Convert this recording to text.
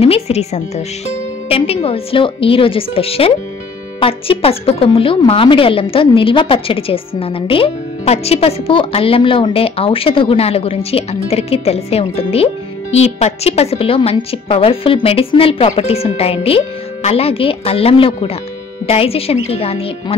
మీ సిరి Santosh. Tempting బౌల్స్లో ఈరోజు special పచ్చి పసుపు కొమ్ములు మామిడి అల్లంతో నిల్వ పచ్చడి చేస్తున్నానండి. పచ్చి పసుపు అల్లంలో ఉండే ఔషధ గుణాల గురించి అందరికీ తెలిసే ఉంటుంది. ఈ పచ్చి పసుపులో మంచి powerful medicinal properties ఉంటాయండి. అలాగే అల్లంలో కూడా డైజెషన్కి కానీ మన